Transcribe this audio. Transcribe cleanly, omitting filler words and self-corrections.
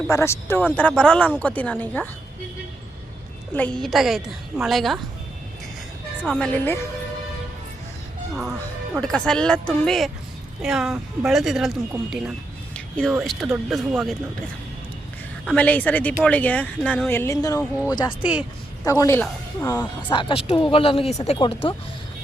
ಬರೋಷ್ಟು ಒಂಥರ ಬರೋಲ್ಲ ಅನ್ಕೋತೀನಿ ನಾನೀಗ. ಲೈಟಾಗೈತೆ ಮಳೆಗ. ಸೊ ಆಮೇಲೆ ಇಲ್ಲಿ ನೋಡಿ, ಕಸ ಎಲ್ಲ ತುಂಬಿ ಬಳದು ಇದ್ರಲ್ಲಿ ತುಂಬ್ಕೊಂಬಿಟ್ಟು ನಾನು. ಇದು ಎಷ್ಟು ದೊಡ್ಡದು ಹೂವಾಗೈತೆ ನೋಡಿರಿ ಇದು. ಆಮೇಲೆ ಈ ಸರಿ ದೀಪಾವಳಿಗೆ ನಾನು ಎಲ್ಲಿಂದನೂ ಹೂವು ಜಾಸ್ತಿ ತಗೊಂಡಿಲ್ಲ. ಸಾಕಷ್ಟು ಹೂಗಳು ನನಗೆ ಈ ಸತಿ ಕೊಡ್ತು.